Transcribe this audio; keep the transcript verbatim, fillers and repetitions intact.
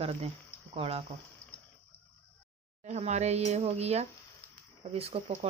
कर दें पकौड़ा को। हमारे ये हो गया। अब इसको पकौड़ा।